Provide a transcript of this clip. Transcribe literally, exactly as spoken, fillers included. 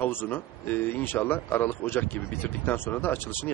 Havuzunu e, inşallah Aralık Ocak gibi bitirdikten sonra da açılışını